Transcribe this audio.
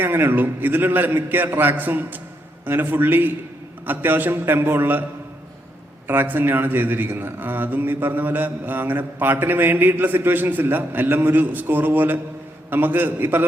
അങ്ങനെയുള്ളൂ. ഇതിലുള്ള മിക്ക ട്രാക്സും അങ്ങനെ ഫുള്ളി അത്യാവശ്യം ടെമ്പോ ഉള്ള ട്രാക്സ് തന്നെയാണ് ചെയ്തിരിക്കുന്നത്. അതും ഈ പറഞ്ഞ പോലെ അങ്ങനെ പാട്ടിന് വേണ്ടിയിട്ടുള്ള സിറ്റുവേഷൻസ് ഇല്ല, എല്ലാം ഒരു സ്കോർ പോലെ നമുക്ക് ഈ പറഞ്ഞ.